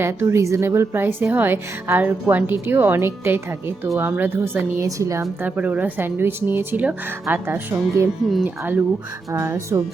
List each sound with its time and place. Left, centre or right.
0.0 s a woman's voice: right
4.8 s a woman's voice: right
5.4 s a woman's voice: centre
9.3 s speech: right